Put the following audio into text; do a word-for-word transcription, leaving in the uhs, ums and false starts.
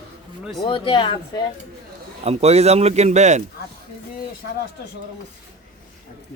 ও যে আছে। আম কয় কেজি আমলকি কিনবেন? আট কেজি সাড়ে আটশো গ্রাম।